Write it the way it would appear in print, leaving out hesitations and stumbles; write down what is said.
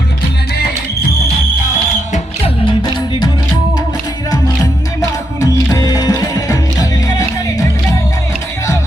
తల్లిదండ్రి గురువు శ్రీరామ అన్ని మాకు నీవే.